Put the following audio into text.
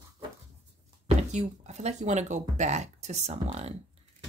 Like I feel like you want to go back to someone.